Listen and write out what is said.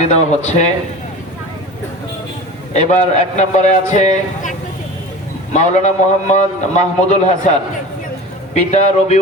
দেওয়া হচ্ছে। এবার 1 নম্বরে আছে মাওলানা মোহাম্মদ মাহমুদুল হাসান, পিতা রবি।